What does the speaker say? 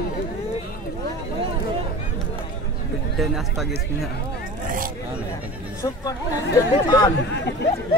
Beda naspa guys punya. Super.